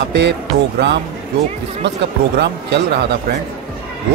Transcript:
पे प्रोग्राम जो क्रिसमस का प्रोग्राम चल रहा था फ्रेंड्स, वो।